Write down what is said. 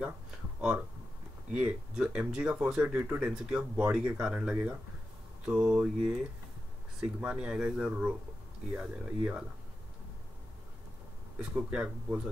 और ये जो mg का फोर्स है due to density of body के कारण लगेगा, तो ये सिग्मा नहीं आएगा इधर, रो ये आ जाएगा, ये वाला। इसको क्या बोल सकते?